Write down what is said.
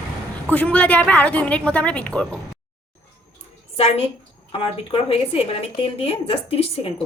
কুসুমগুলো দেওয়ার পর আরও 2 মিনিট মতো আমরা বিট করব। 4 মিনিট আমার বিট করা হয়ে গেছে। এবার আমি তেল দিয়ে জাস্ট 30 সেকেন্ড করব।